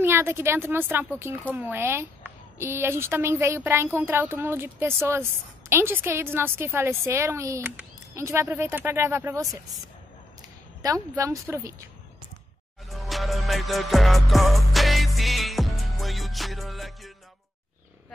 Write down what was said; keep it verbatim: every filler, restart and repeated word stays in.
Caminhada aqui dentro, mostrar um pouquinho como é. E a gente também veio para encontrar o túmulo de pessoas, entes queridos nossos que faleceram, e a gente vai aproveitar para gravar para vocês. Então, vamos pro vídeo.